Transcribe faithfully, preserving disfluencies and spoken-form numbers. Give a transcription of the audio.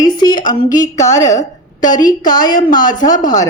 तैसी अंगीकार तरी काय माझा भार.